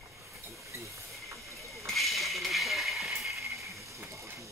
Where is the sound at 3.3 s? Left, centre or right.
Right.